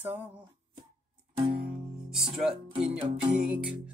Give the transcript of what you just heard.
Strut in your pink.